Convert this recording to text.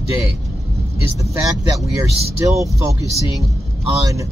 Day is the fact that we are still focusing on